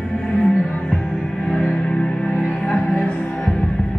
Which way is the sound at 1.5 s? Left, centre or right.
Centre.